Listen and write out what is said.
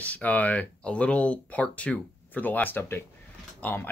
A little part two for the last update. I